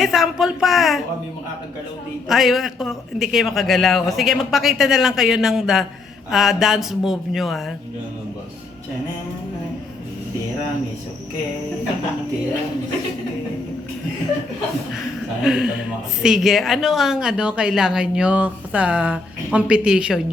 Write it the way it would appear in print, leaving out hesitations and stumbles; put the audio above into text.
Sample pa. Hindi kami makakagalaw dito. Ay, ako, hindi kayo makagalaw. O, sige, magpakita na lang kayo ng dance move nyo, ah. Ganun, boss. Tsanana, tiramisu cake, tiramisu cake. Sana hindi kami makasal. Sige, ano ang kailangan nyo sa competition?